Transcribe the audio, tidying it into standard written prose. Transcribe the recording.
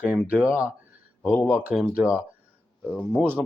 КМДА, голова КМДА. Можна.